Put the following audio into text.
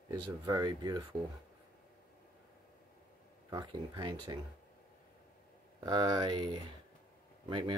Is a very beautiful fucking painting. I make me.